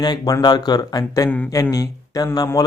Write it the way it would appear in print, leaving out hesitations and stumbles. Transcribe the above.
विनायक भंडारकर आणि यांनी त्यांना.